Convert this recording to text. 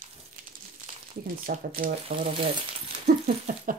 You can suffer through it for a little bit.